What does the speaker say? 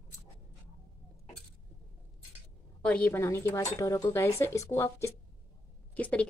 और ये बनाने के बाद पिठोरा को गाइस इसको आप किस तरीके।